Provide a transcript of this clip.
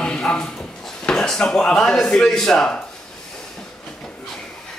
That's not what I've -3, Sam.